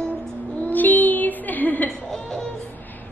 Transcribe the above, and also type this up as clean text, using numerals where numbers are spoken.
Cheese. Cheese.